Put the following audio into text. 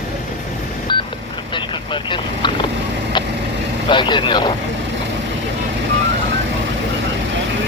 45-40 merkez. Merkez dinliyorum.